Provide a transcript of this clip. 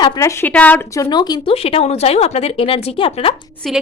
আপনারা সেটার জন্য কিন্তু সেটা অনুযায়ীও আপনাদের এনার্জিকে আপনারা সিলেক্ট।